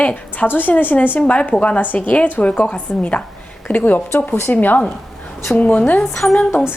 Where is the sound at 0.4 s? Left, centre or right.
Left.